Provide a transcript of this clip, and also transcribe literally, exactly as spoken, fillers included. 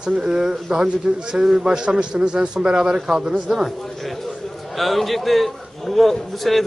Ee, Daha önceki seri başlamıştınız. En son berabere kaldınız, değil mi? Evet. Ya öncelikle bu, bu sene.